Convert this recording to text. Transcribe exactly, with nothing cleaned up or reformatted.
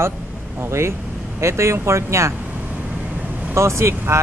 Okay. Ito yung fork niya. Toseek.